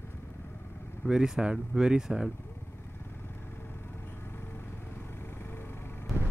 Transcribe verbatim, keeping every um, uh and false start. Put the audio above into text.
Very sad, very sad.